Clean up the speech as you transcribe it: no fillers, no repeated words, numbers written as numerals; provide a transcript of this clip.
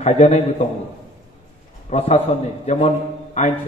Khaijaknai bo tongo. Proshasonni, jemon ain.